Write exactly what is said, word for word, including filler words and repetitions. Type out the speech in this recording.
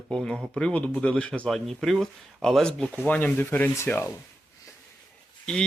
Повного приводу, буде лише задній привод, але з блокуванням диференціалу. І